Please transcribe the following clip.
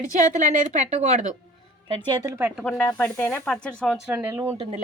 తడి చేతులు అనేది పెట్టకూడదు. తడి చేతులు పెట్టకుండా పడితేనే పచ్చడి సంవత్సరం నిల్వ ఉంటుంది.